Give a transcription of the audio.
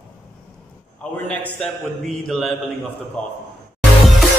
Our next step would be the leveling of the coffee.